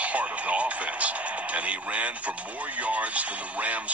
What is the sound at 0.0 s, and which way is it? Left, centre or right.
Speech, right.